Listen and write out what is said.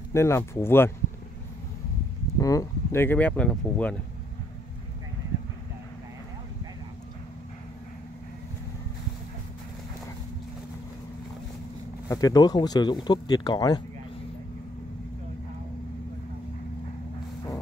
Nên làm phủ vườn. Ừ, đây cái bếp này là phủ vườn này. Là tuyệt đối không có sử dụng thuốc diệt cỏ nha.